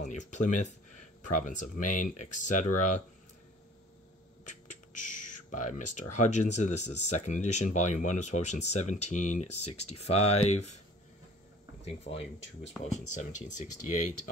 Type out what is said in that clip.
Of Plymouth, Province of Maine, etc. By Mr. Hutchinson. This is second edition. Volume 1 was published in 1765. I think volume 2 was published in 1768.